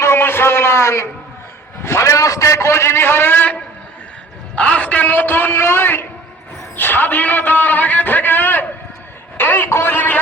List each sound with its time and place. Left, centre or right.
0.0 s a man's voice: left